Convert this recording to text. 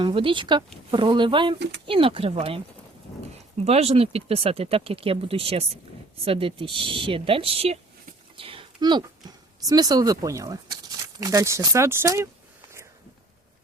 Водичка, проливаємо і накриваємо. Бажано підписати, так як я буду зараз садити ще далі. Ну, смисл ви поняли. Далі саджаю.